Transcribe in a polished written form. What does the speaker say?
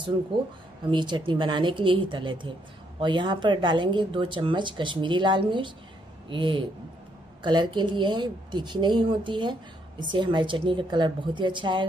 लहसुन को हम ये चटनी बनाने के लिए ही तले थे। और यहाँ पर डालेंगे 2 चम्मच कश्मीरी लाल मिर्च, ये कलर के लिए है, तीखी नहीं होती है, इससे हमारी चटनी का कलर बहुत ही अच्छा आएगा।